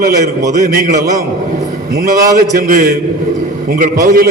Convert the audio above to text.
இருக்கும்போது நீங்களெல்லாம் முன்னதாக சென்று உங்கள் பகுதியில்.